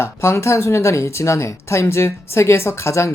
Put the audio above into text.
방탄소년단이 지난해 타임즈 세계에서 가장